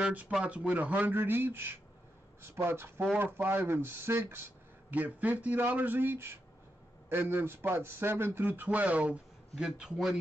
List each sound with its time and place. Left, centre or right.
0.0 s speech: centre
9.7 s speech: centre